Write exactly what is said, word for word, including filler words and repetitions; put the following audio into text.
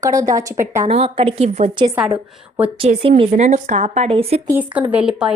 ఎక్కడో దాచిపెట్టానో అక్కడికి వచ్చేసాడు. వచ్చేసి మిథునను కాపాడేసి తీసుకుని వెళ్ళిపోయాడు.